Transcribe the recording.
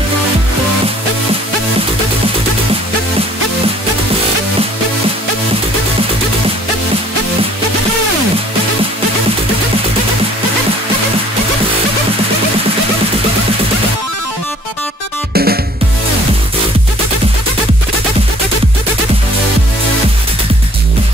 (no speech)